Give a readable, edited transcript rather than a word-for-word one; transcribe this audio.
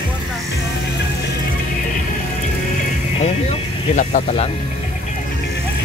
Ayun, kinatata lang.